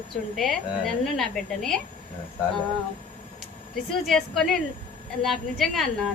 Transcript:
కూర్చుంటే నన్ను నా బిడ్డని రిసీవ్ చేసుకొని నాకు నిజంగా అన్న.